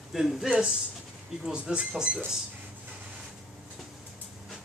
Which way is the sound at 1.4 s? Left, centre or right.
Centre.